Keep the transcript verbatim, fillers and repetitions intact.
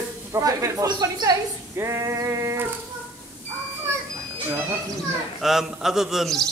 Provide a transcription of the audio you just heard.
Drop it a bit more. Full of funny face. Good. Um, other than